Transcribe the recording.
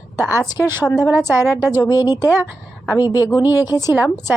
তা আজকের সন্ধ্যাবেলা চায়ের আড্ডা জমিয়ে নিতে আমি বেগুনি রেখেছিলাম।